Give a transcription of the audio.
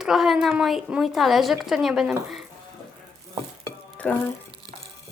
Trochę na mój talerzyk, to nie będę. Trochę.